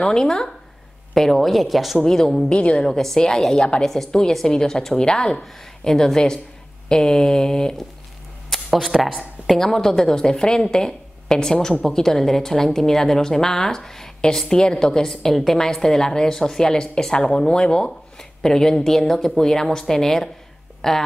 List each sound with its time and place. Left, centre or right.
0.0 s a woman's voice: centre
2.0 s a woman's voice: centre
2.5 s a woman's voice: left
2.9 s a woman's voice: centre
3.5 s a woman's voice: left
3.8 s a woman's voice: centre
8.5 s a sound: centre
8.9 s speech: centre
9.6 s a woman's voice: centre